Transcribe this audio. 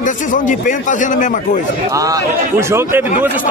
Decisão de pênalti fazendo a mesma coisa. O jogo teve duas